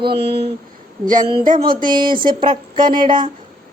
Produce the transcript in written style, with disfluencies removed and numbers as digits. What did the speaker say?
జందెము తీసి ప్రక్కనిడ.